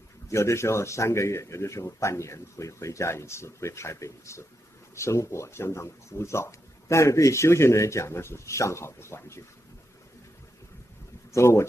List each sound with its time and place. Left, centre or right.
0.3 s speech: left
11.3 s speech: left